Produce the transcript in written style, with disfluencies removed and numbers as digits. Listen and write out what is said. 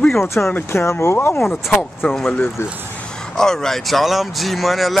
We gonna turn the camera over. I wanna talk to him a little bit. All right, y'all. I'm G Money.